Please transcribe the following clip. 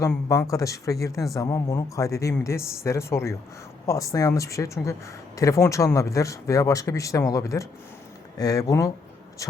Bankada şifre girdiğiniz zaman bunu kaydedeyim mi diye sizlere soruyor. Bu aslında yanlış bir şey. Çünkü telefon çalınabilir veya başka bir işlem olabilir. Bunu